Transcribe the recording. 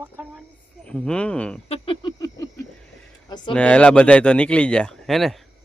ને એલા બધાય તો નીકળી ગયા હે ને.